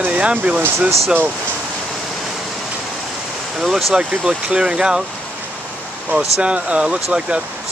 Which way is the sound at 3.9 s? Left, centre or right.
Centre.